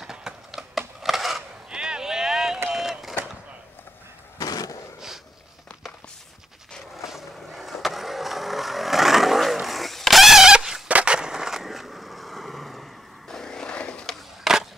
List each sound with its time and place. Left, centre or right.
0.0 s a sound: centre
2.7 s vehicle: centre
4.4 s a sound: left
7.1 s vehicle: centre
10.9 s skateboard: centre
13.3 s vehicle: centre
14.4 s skateboard: centre